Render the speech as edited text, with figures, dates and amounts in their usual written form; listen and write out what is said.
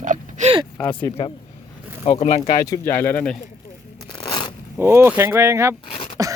อาสิทธิ์ครับ ออกกำลังกายชุดใหญ่แล้วนะนี่ โอ้แข็งแรงครับ